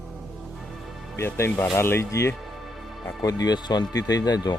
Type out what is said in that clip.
બે ત્રણ ભારા લઈ જઈએ, આખો દિવસ શાંતિ થઈ જાય. જો.